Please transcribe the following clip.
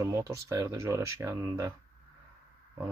Motors qayerda joylashganida.